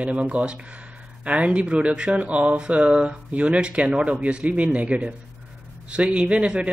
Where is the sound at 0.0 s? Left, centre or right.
Right.